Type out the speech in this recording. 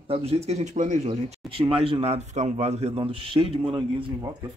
Tá do jeito que a gente planejou. A gente tinha imaginado ficar um vaso redondo cheio de moranguinhos em volta, que ia